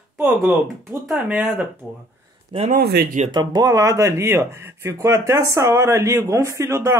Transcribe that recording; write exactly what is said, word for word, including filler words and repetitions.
Pô, Globo, puta merda, porra. Não é não, Vegeta, tá bolado ali, ó. Ficou até essa hora ali, igual um filho da